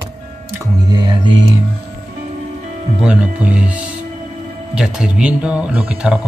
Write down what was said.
Con idea de... Bueno, pues ya estáis viendo lo que estaba.